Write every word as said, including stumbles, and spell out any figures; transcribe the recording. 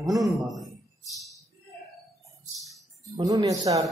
म्हणून मग म्हणून याचा अर्थ.